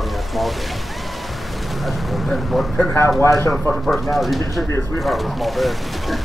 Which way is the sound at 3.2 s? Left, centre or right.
Left.